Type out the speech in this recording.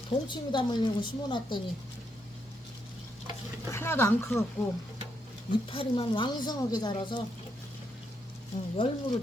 동치미 담으려고 심어놨더니 하나도 안 커갖고 이파리만 왕성하게 자라서 열무로.